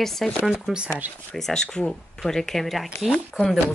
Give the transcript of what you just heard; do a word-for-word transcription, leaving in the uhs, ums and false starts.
Sei por onde começar, por isso acho que vou pôr a câmera aqui, como da